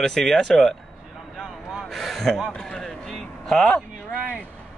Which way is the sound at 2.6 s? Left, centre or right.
Centre.